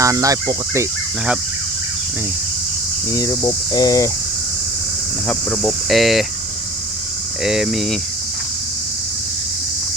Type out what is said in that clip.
านได้ปกตินะครับ นี่ มีระบบแอร์ นะครับ ระบบแอร์ แอร์มี